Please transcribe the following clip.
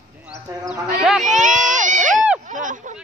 Dak.